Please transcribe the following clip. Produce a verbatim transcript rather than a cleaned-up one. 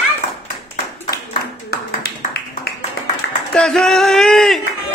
Tres.